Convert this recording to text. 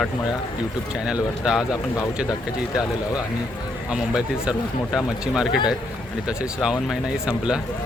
मराठमोळ्या यूट्यूब चॅनलवर. तर आज आपण भाऊच्या धक्क्याच्या इथे आलेलो आहोत आणि हा मुंबईतील सर्वात मोठा मच्छी मार्केट आहे आणि तसेच श्रावण महिनाही संपला.